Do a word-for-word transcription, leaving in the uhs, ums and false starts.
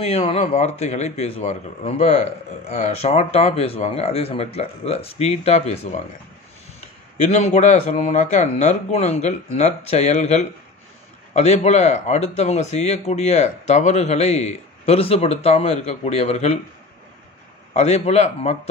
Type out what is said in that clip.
இனிமையான வார்த்தைகளை பேசுவார்கள். ரொம்ப ஷார்ட்டாக பேசுவாங்க, அதே சமயத்தில் ஸ்வீட்டாக பேசுவாங்க. இன்னும் கூட சொல்லணும்னாக்கா நற்குணங்கள், நற்செயல்கள், அதே போல் அடுத்தவங்க செய்யக்கூடிய தவறுகளை பெருசுபடுத்தாமல் இருக்கக்கூடியவர்கள், அதே போல் மற்ற.